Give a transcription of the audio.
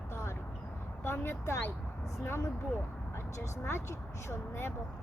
Пару. Пам'ятай, з нами Бог, а це значить, що небо.